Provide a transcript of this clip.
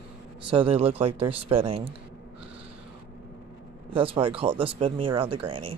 So they look like they're spinning. That's why I call it the Spin Me Around the Granny.